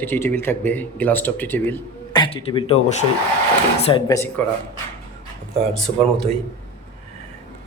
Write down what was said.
টি table থাকবে, glass top টি table. টি টেবিলটা অবশ্যই সাইড ম্যাচিং করা, আপনার সোফার মতোই।